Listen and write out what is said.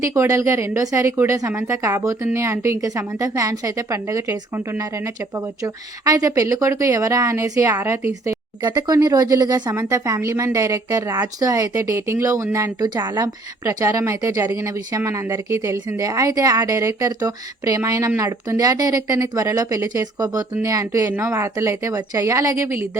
కోడలుగా రెండోసారి కూడా సమంత కాబోతుంది అంటూ ఇంకా సమంత ఫ్యాన్స్ అయితే పండగ చేసుకుంటున్నారని చెప్పవచ్చు. అయితే పెళ్లి కొడుకు ఎవరా అనేసి ఆరా తీస్తే గత కొన్ని రోజులుగా సమంత family man director రాజ్తో అయితే డేటింగ్లో ఉందంటూ చాలా ప్రచారం అయితే జరిగిన విషయం మనందరికీ తెలిసిందే. అయితే ఆ డైరెక్టర్తో ప్రేమాయణం నడుపుతుంది, ఆ డైరెక్టర్ని త్వరలో పెళ్లి చేసుకోబోతుంది అంటూ ఎన్నో వార్తలు అయితే వచ్చాయి. అలాగే వీళ్ళిద్దరు.